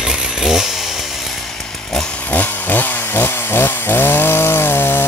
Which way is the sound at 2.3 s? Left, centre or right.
Left.